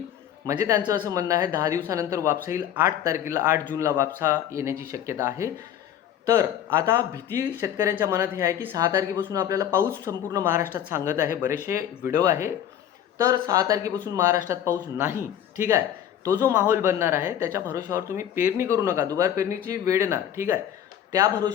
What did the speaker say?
म्हणजे त्यांचं असं म्हणणं आहे 10 दिवसानंतर वापसा येईल, 8 तारखेला, 8 जूनला वापसा येण्याची शक्यता आहे. तर आता भीती शेतकऱ्यांच्या मनात हे आहे की 6 तारखेपासून आपल्याला पाऊस संपूर्ण महाराष्ट्रात सांगत आहे, बरेचसे व्हिडिओ आहे. तर 6 तारखेपासून महाराष्ट्रात पाऊस नाही, ठीक आहे. तो जो माहोल बनणार आहे त्याच्या भरोश्यावर तुम्ही पेरणी करू नका, दुबार पेरणीची वेळ येणार, ठीक आहे. त्या भरोश्यावर.